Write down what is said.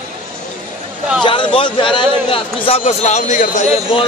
यार बहुत प्यारा है, लेकिन एसपी साहब को सलाम नहीं करता ये बहुत।